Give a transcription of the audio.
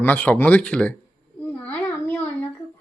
না স্বপ্ন দেখছিলে? না না, আমি অন্যকে।